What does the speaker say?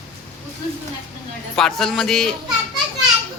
पार्सलमध्ये.